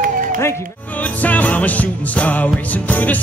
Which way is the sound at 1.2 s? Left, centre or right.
Centre.